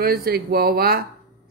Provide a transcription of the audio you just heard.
Igual a